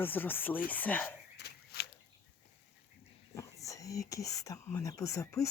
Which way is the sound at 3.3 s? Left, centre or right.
Centre.